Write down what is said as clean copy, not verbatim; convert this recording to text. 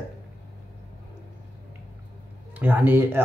يعني.